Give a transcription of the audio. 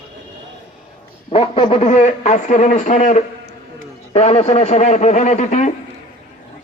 বক্তব্য দিবে আজকের অনুষ্ঠানের এই আলোচনা সভার প্রধান অতিথি।